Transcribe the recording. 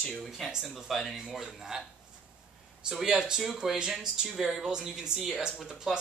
2. We can't simplify it any more than that. So we have two equations, two variables, and you can see as with the plus